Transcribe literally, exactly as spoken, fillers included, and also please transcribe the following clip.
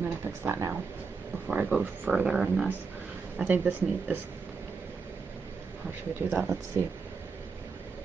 I'm gonna fix that now before I go further in this. I think this needs this. How should we do that? Let's see.